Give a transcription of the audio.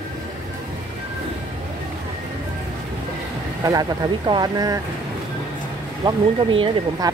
ตลาดปัฐวิกรณ์นะฮะ ล็อกนู้นก็มีนะเดี๋ยวผมพา